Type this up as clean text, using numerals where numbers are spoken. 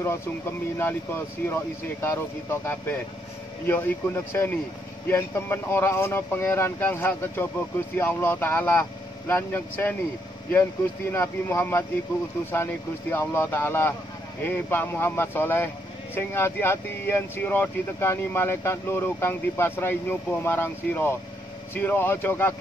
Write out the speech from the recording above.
Sungkemi nalika sira isih karo kita kabeh, ya iku nekseni yen temen ora ana pangeran kang hak kejaba Gusti Allah Taala, lan nyekseni yen Gusti Nabi Muhammad iku utusane Gusti Allah Taala. Pak Muhammad Soleh, sing ati-ati yen sira ditekani malaikat loro kang dipasrahi nyoba marang sira. Sira aja.